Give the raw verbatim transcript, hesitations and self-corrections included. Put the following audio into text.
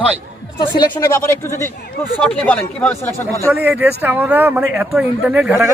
হয়। তো সিলেকশনের ব্যাপারে একটু যদি খুব শর্টলি বলেন, কিভাবে সিলেকশন করলেন? অ্যাকচুয়ালি এই ড্রেসটা আমরা মানে এত ইন্টারনেট ঘাটাঘাটি।